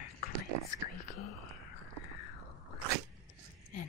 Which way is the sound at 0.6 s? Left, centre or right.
Left.